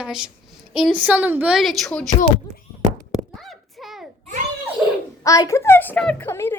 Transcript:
İnsanın böyle çocuğu olur. Ne yaptın? Arkadaşlar, kamera.